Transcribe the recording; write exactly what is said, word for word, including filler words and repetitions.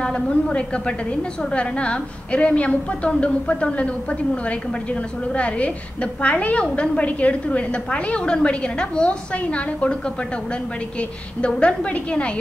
முன்முறைக்கப்பட்டது. என்ன சொல்றாருன்னா, எரேமியா முப்பத்தொன்று முப்பத்தொன்னுல இருந்து முப்பத்தி மூணு வரைக்கும் படிச்சுக்கணும் சொல்லுகிறாரு, இந்த பழைய உடன்படிக்கை எடுத்துருவேன். இந்த பழைய உடன்படிக்கை என்னன்னா மோசையினால கொடுக்கப்பட்ட உடன்படிக்கை. இந்த உடன்படிக்கையை நான்